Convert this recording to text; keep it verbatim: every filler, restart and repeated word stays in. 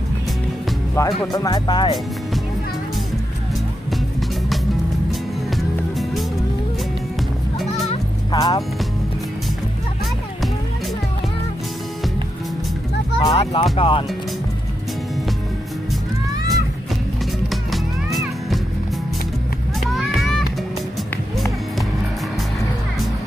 รอให้ขุดต้นไม้ไป ครับ พอสรอก่อน